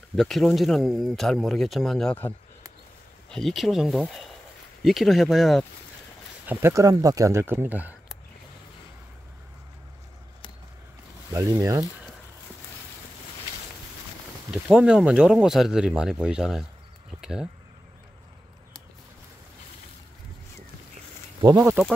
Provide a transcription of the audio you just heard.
몇 킬로인지는 잘 모르겠지만 약 한 2kg 정도? 2kg 해봐야 한 100g 밖에 안 될 겁니다. 말리면 이제 봄에 오면 요런 고사리들이 많이 보이잖아요. 이렇게 봄하고 똑같.